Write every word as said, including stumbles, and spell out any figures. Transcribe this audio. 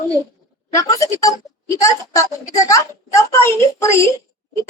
Lepas tu kita kita kita cakap tempat ini free. Kita.